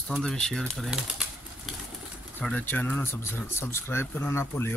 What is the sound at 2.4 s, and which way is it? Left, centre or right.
Speech, centre.